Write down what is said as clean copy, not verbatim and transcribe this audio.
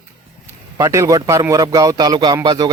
Patil goat farm, Varapgaon, taluka Ambajogai.